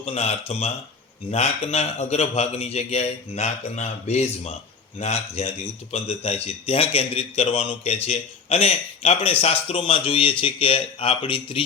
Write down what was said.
ના અર્થમાં નાકના અગ્રભાગની જગ્યાએ નાકના બેઝમાં, નાક જ્યાંથી ઉત્પન્ન થાય છે ત્યાં કેન્દ્રિત કરવાનું કહે છે. અને આપણે શાસ્ત્રોમાં જોઈએ છે કે આપણી ત્રીજી